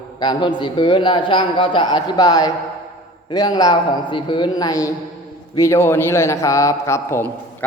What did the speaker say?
การพ่นสีพื้นและช่างก็จะอธิบาย เรื่องราวของสีพื้นใน วิดีโอนี้เลยนะครับครับผม